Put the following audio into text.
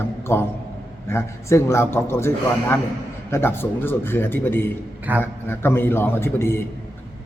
กองนะฮะซึ่งเราของกรมทรัพยากรน้ำเนี่ยระดับสูงที่สุดคืออธิบดี ครับ นะฮะแล้วก็มีรองอธิบดี